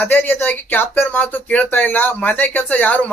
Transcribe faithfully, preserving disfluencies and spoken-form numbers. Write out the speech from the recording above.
ಅದೇ ರೀತಿಯಾಗಿ ಕ್ಯಾಪ್ಟನ್ ಮಾತು ಕೇಳ್ತಾ ಇಲ್ಲ, ಮನೆ ಕೆಲಸ ಯಾರು.